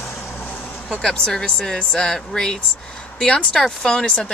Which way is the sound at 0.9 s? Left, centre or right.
Centre.